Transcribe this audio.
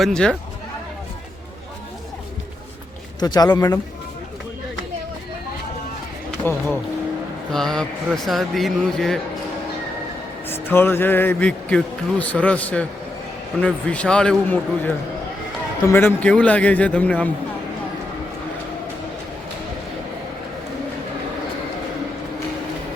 બંધ છે. તો ચાલો મેડમ. ઓહો, આ પ્રસાદીનું જે સ્થળ છે એ બી કેટલું સરસ છે અને વિશાળ એવું મોટું છે. તો મેડમ, કેવું લાગે છે તમને આમ?